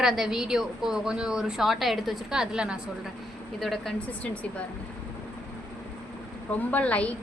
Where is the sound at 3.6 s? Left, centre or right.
Centre.